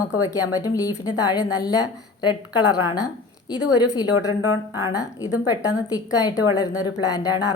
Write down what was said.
നമുക്ക് വയ്ക്കാൻ പറ്റും. ലീഫിന് താഴെ നല്ല റെഡ് കളറാണ്. ഇതും ഒരു ഫിലോഡെൻഡ്രോൺ ആണ്. ഇതും പെട്ടെന്ന് തിക്കായിട്ട് വളരുന്ന ഒരു പ്ലാന്റാണ്.